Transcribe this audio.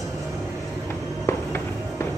(no speech)